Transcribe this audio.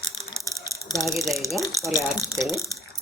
ಇದಾಗಿದೆ, ಈಗ ಒಲೆ ಆರಿಸ್ತೇನೆ.